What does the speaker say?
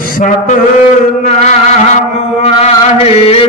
Satnam Waheguru.